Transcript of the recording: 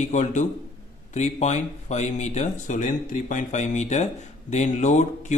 Equal to 3.5 meter, so length 3.5 meter, then load Q.